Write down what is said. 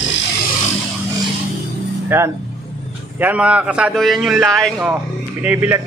Yan. Yan mga kasado, yan yung laing oh. Binibilad.